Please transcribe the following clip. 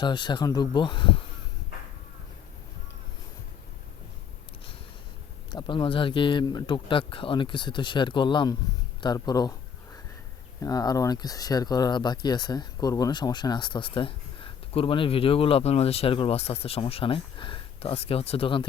এখন ঢুকবো। আপনার মাঝে আর কি টুকটাক অনেক কিছু তো শেয়ার করলাম, তারপরও আরও অনেক কিছু শেয়ার করা বাকি আছে, করবো না, সমস্যা নেই, আস্তে আস্তে কুরবানির ভিডিওগুলো আপনার মাঝে শেয়ার করবো আস্তে আস্তে, সমস্যা নেই। তো আজকে হচ্ছে দোকান।